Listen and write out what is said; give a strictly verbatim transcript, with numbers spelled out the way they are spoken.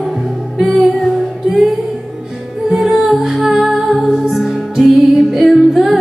Building a little house deep in the